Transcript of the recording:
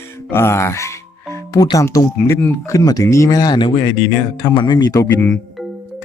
พูดตามตรงผมเล่นขึ้นมาถึงนี่ไม่ได้นะเว้ยไอดีเนี่ยถ้ามันไม่มีตัวบิน